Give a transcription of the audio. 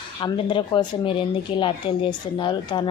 అమరేంద్ర కోసం మీరు ఎందుకు ఇలా హత్యలు చేస్తున్నారు? తన